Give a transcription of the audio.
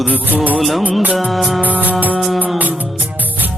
கோலம்தான்.